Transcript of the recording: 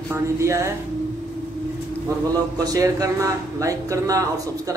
पानी लिया है। और व्लॉग को शेयर करना, लाइक करना और सब्सक्राइब।